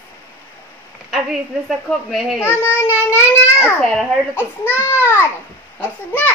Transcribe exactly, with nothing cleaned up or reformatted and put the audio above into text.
A ris nasa khawp mai hei. No, no, no, no, no. A chhiar a har lutuk. It's not. It's not.